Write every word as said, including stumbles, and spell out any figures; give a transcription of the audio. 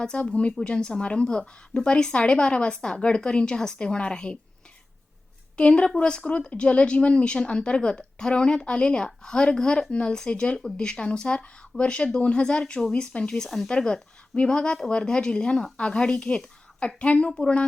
भूमिपूजन समारंभ दुपारी साडेबारा वाजता गडकरींच्या हस्ते होणार आहे. केंद्र पुरस्कृत जलजीवन मिशन अंतर्गत ठरवण्यात आलेल्या हर घर नल से जल उद्दिष्टानुसार वर्ष दोन हजार चोवीस पंचवीस अंतर्गत विभागात वर्धा जिल्ह्यानं आघाडी घेत अठ्ठ्याण्णव पूर्णांक.